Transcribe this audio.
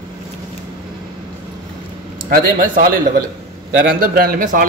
அதே மாதிரி solid level, வேறு எந்த பிராண்ட்லையுமே சாலிட்.